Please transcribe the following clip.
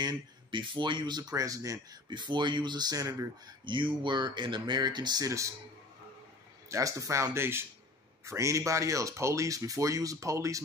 Before you was a president, before you was a senator, you were an American citizen. That's the foundation. For anybody else, police, before you was a policeman,